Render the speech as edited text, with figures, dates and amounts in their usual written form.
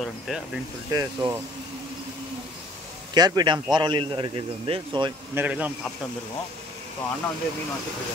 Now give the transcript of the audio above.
அப்படின்னு சொல்லிட்டு. So KRP dam போகிற வழியில் தான் இருக்குது இது வந்து. ஸோ இந்த கடையில் நம்ம சாப்பிட்டு வந்துருக்கோம். ஸோ அண்ணா வந்து மீன் வச்சுட்டு.